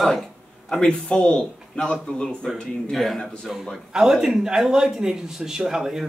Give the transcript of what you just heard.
Like, I mean, full, not like the little 13, 10 episode. Like I liked in Agents of S.H.I.E.L.D. how they